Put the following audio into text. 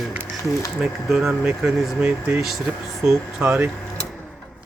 Şu dönen mekanizmayı değiştirip soğuk tarih.